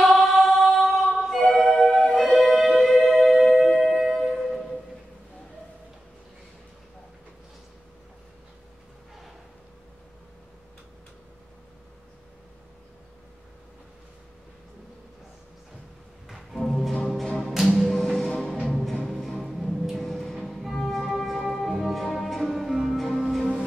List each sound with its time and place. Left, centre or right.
0.0 s a capella: centre
1.2 s music: centre
16.5 s music: centre
17.5 s music: centre
17.9 s music: centre